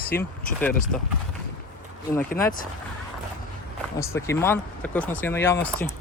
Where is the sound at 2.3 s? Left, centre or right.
Left.